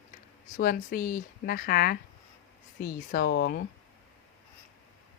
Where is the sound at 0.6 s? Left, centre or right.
Left.